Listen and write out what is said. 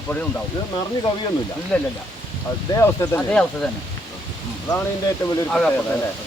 ഉണ്ടാവും. ഇത് നിറഞ്ഞു കവിയൊന്നുമില്ല. ഇല്ല ഇല്ല ഇല്ല. അതേ അവസ്ഥ തന്നെ. അതേ അവസ്ഥ തന്നെ. അതാണ് ഇതിന്റെ ഏറ്റവും വലിയൊരു പ്രത്യേകത അല്ലേ?